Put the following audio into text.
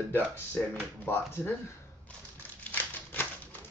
The Ducks, Sami Vatanen.